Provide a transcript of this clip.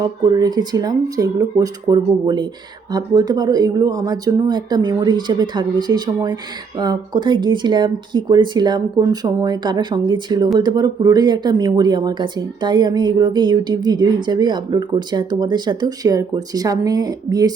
সব করে রেখেছিলাম, সেইগুলো পোস্ট করব বলে। বলতে পারো এগুলো আমার জন্য একটা মেমোরি হিসেবে থাকবে। সেই সময় কোথায় গিয়েছিলাম, কী করেছিলাম, কোন সময় কারা সঙ্গে ছিল, বলতে পারো পুরোটাই একটা মেমোরি আমার কাছে। তাই আমি এগুলোকে ইউটিউব ভিডিও হিসাবেই আপলোড করছি আর তোমাদের সাথেও শেয়ার করছি। সামনে বিয়ে।